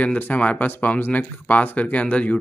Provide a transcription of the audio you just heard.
अंदर से हमारे पास स्पर्म्स ने पास करके अंदर।